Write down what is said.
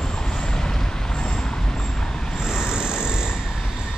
(no speech)